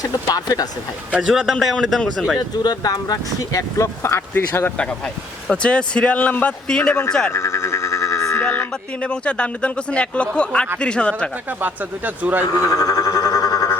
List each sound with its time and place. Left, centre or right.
0.0 s speech: left
1.3 s a man's voice: centre
2.6 s speech: left
4.0 s speech: left
4.8 s speech: centre
7.3 s a sound: left
8.4 s speech: centre
11.4 s speech: right
12.5 s music: left